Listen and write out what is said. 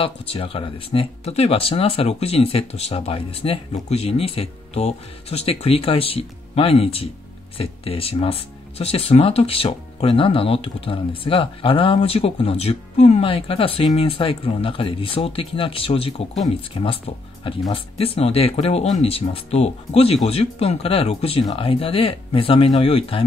こちらからですね。例えば明日の朝6時にセットした場合ですね。6時にセット。そして繰り返し、毎日設定します。そしてスマート起床。これ何なのってことなんですが、アラーム時刻の10分前から睡眠サイクルの中で理想的な起床時刻を見つけますとあります。ですので、これをオンにしますと、5時50分から6時の間で目覚めの良いタイ